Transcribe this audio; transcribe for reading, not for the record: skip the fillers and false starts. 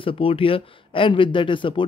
Support here, and with that support.